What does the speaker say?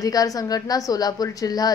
अधिकार संघटना सोलापूर जिल्हा.